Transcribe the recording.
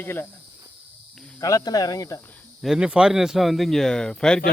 களத்தில் இறங்கிட்டேன். ஏற்கனவே ஃபாரினர்ஸ்லாம் வந்து இங்கே ஃபயர்.